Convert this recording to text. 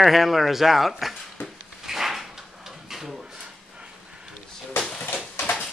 Air handler is out. Phillips. Yes, sir.